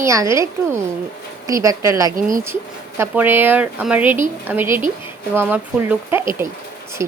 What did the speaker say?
আনলে একটু ক্লিপ একটা লাগিয়ে নিয়েছি। তারপরে আর আমার রেডি, আমি রেডি এবং আমার ফুল লুকটা এটাই ছিল।